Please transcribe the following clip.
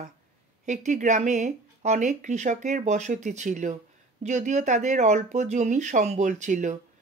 একটি গ্রামে অনেক কৃষকের বসতি ছিল, যদিও তাদের অল্প জমি সম্বল ছিল।